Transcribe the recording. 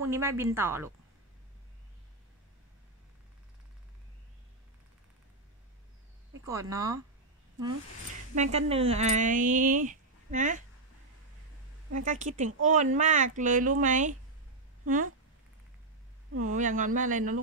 รุ่งนี้แม่บินต่อลูก ไม่โกรธเนาะ แม่ก็เหนื่อยนะ แม่ก็คิดถึงโอนมากเลยรู้ไหม โอ้อย่างงอนแม่เลยนะลูก